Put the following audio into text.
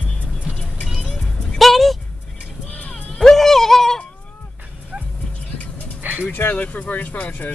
Daddy? Should we try to look for a parking spot or should I